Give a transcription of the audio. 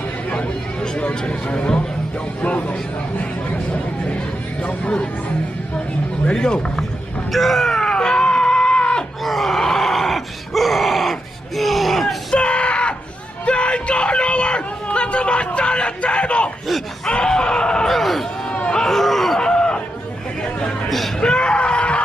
Just rotate. Don't move. Don't move. Ready, go. They ain't going nowhere! That's on my side of the table!